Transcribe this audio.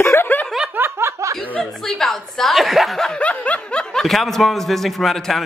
You can sleep outside. So Calvin's mom is visiting from out of town.